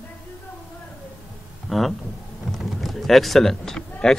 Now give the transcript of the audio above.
Excellent.